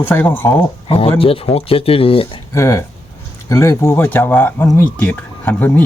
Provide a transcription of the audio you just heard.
ใส่ของเขาของเพิ่น 57 67อยู่นี่ เออก็เลยปู่ว่าจับว่ามันมีเกตหันเพิ่นมี